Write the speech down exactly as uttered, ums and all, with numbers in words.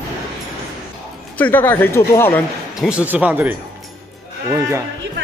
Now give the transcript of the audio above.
这里大概可以坐多少人同时吃饭？这里，我问一下。